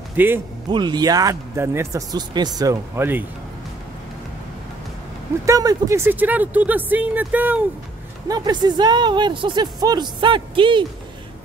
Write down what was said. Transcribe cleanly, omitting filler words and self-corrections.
Debulhada nessa suspensão, olha aí. Então, mas por que vocês tiraram tudo assim, Netão? Não precisava, era só você forçar aqui.